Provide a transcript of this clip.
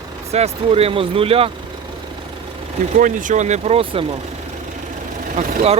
Все створюємо з нуля. Ні в кого нічого не просимо. А